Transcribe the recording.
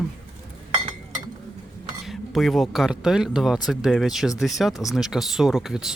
Пиво «Картель» 29,60, знижка 40%.